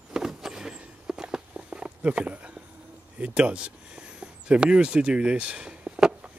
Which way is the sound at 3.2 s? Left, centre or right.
Centre.